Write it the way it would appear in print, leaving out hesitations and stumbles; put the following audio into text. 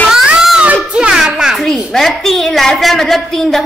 3 मतलब 3 life line, मतलब 3 दफा।